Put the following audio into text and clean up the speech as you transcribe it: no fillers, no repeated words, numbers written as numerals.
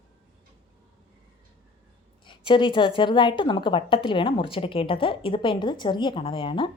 ചെറുതായിട്ട് നമുക്ക് വട്ടത്തിൽ വേണം മുറിച്ചെടുക്കേണ്ടത്. ഇതിപ്പോൾ എന്റെത് ചെറിയ കണവയാണ്.